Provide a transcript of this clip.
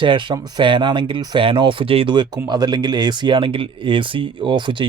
ശേഷം ഫാനാണെങ്കിൽ fan of ചെയ്ത് വെക്കും, അതല്ലെങ്കിൽ AC ആണെങ്കിൽ AC of ചെയ്യും.